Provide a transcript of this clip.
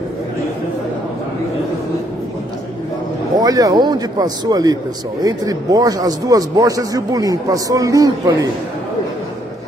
Olha onde passou ali, pessoal. Entre as duas bochas e o bulim. Passou limpo ali.